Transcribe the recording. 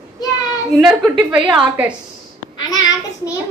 இன்னொரு குட்டி பையன் ஆகாஷ். ஆனா ஆகாஷ் நேம்.